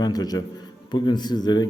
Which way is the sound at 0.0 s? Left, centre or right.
Centre.